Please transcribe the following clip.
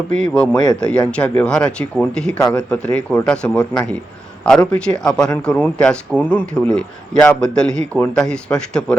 आरोपी व मयत यांच्या व्यवहाराची कोणतीही कागदपत्रे कोर्टासमोर नाही. आरोपीचे अपहरण करून त्यास कोंडून ठेवले याबद्दलही कोणताही स्पष्ट पुरावा.